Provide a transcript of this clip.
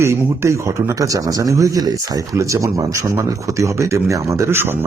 এই মুহূর্তে এই ঘটনাটা জানাজানি হয়ে গেলে সাইফুলের যেমন মান সম্মানের ক্ষতি হবে, তেমনি আমাদেরও সম্মান।